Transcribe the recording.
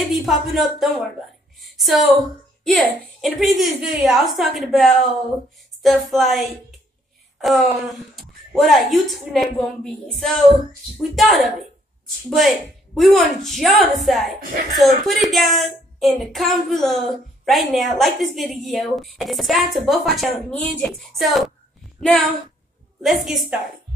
Be popping up, don't worry about it. So, yeah, in the previous video, I was talking about stuff like what our YouTube name gonna be. So, we thought of it, but we wanted y'all to decide. So, put it down in the comments below right now. Like this video and subscribe to both our channels, me and James. So, now, let's get started.